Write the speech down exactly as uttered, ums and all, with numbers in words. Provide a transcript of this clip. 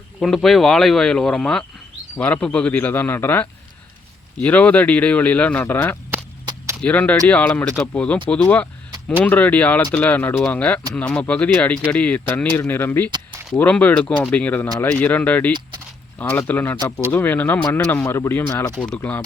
கொண்டு போய் வாழை வயல் ஓரமாக வரப்பு பகுதியில் தான் நடுறேன். இருபது அடி இடைவெளியில் நடுறேன். இரண்டு அடி ஆழம் எடுத்த போதும். பொதுவாக மூன்று அடி ஆழத்தில் நடுவாங்க. நம்ம பகுதி அடிக்கடி தண்ணீர் நிரம்பி உரம்பு எடுக்கும் அப்படிங்கிறதுனால இரண்டு அடி ஆழத்தில் நட்டால் போதும். வேணும்னா மண் நம்ம மறுபடியும் மேலே போட்டுக்கலாம்.